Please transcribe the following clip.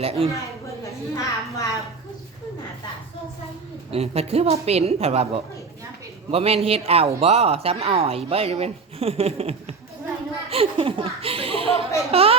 แหละ เพิ่นก็สิถามว่าคือหน้าตาโซไซ เออ เพิ่นคือว่าเป็น เพิ่นว่าบ่แม่นเฮ็ดเอาบ่ ซ้ำอ่อยบ่จะเป็น